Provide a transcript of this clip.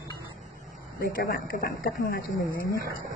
Đây các bạn cắt hoa cho mình đây nhé.